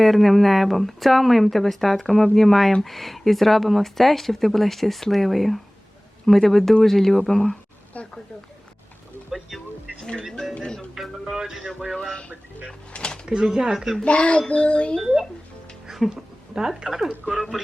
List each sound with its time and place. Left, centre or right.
0.0 s speech: centre
7.9 s a woman's voice: left
10.9 s music: centre
12.9 s a sound: left
13.2 s speech: centre
14.0 s speech: left
15.9 s music: centre
16.6 s speech: centre